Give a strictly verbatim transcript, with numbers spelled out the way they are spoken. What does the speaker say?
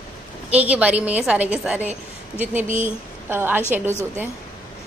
एक ही बारी में ये सारे के सारे जितने भी आई शेडोज़ होते हैं।